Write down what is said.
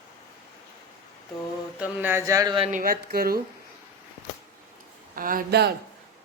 તો તમને આ ઝાડવાની વાત કરું. આ ડાળ.